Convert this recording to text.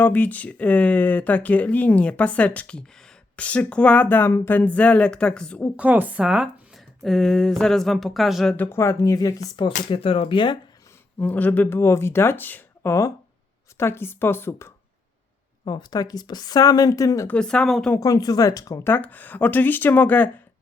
Robić takie linie, paseczki. Przykładam pędzelek tak z ukosa. Zaraz Wam pokażę dokładnie, w jaki sposób ja to robię, żeby było widać. O, w taki sposób. O, w taki sposób. Samą tą końcóweczką, tak? Oczywiście mogę.